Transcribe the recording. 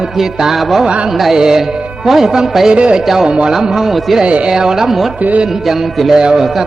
ที่ตาบ่วางได้ คอยฟังไปเด้อเจ้าหมอลำเฮาสิได้แอวลำหมดคืนจังสิแล้วส